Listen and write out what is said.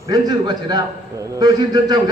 Đến dự và chỉ đạo. Tôi xin trân trọng.